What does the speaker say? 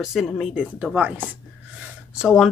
For sending me this device. So on